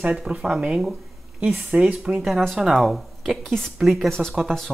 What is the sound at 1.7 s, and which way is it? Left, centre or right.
Speech, right.